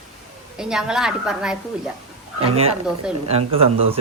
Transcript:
ഞങ്ങൾ ആട്ടി പറഞ്ഞയക്കൂല. ഞങ്ങൾക്ക് സന്തോഷമേ ഉള്ളൂ. ഞങ്ങൾക്ക് സന്തോഷം.